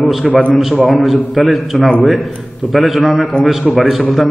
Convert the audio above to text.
उसके बाद में 1952 में जब पहले चुनाव हुए तो पहले चुनाव में कांग्रेस को भारी सफलता।